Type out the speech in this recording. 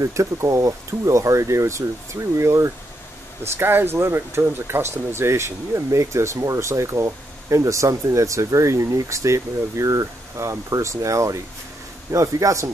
Your typical two-wheel Harley Davidson, three-wheeler, the sky's the limit in terms of customization. You can make this motorcycle into something that's a very unique statement of your personality. You know, if you got some